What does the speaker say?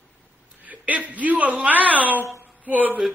If you allow for the